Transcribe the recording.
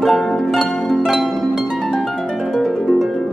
(no speech)